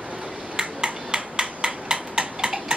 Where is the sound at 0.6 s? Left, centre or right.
Right.